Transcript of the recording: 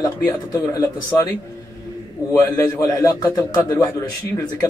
بالتطور الاقتصادي والعلاقة القرن 21 الذي.